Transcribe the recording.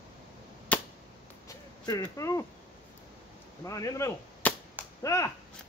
Two. Come on, in the middle. Ah!